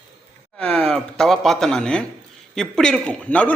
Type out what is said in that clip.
தவா பார்த்தேன் நான், இப்படி இருக்கும். நடுவில்.